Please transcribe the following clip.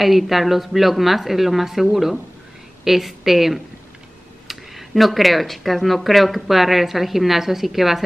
Editar los vlogmas, es lo más seguro. No creo, chicas, no creo que pueda regresar al gimnasio, así que va a ser